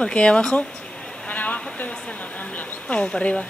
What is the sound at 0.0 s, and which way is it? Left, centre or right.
Speech, left.